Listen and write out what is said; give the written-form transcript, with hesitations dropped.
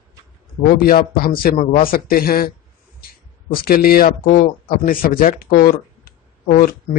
वो भी आप हमसे मंगवा सकते हैं। उसके लिए आपको अपने सब्जेक्ट को और।